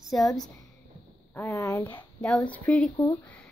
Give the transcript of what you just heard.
subs, and that was pretty cool.